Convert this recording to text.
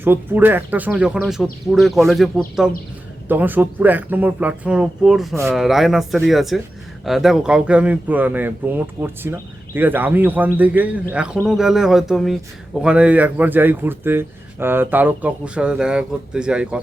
সোদপুরে একটা সময় যখন আমি সোদপুরে কলেজে পড়তাম, তখন সোদপুরে 1 নম্বর প্ল্যাটফর্মের ওপর রায় নার্সারি আছে। দেখো, কাউকে আমি মানে প্রমোট করছি না, ঠিক আছে। আমি ওখান থেকে এখনও গেলে হয়তো আমি ওখানে একবার যাই ঘুরতে, তারক কাকুর সাথে দেখা করতে যাই।